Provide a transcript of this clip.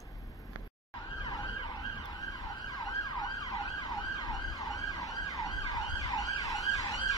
(no speech)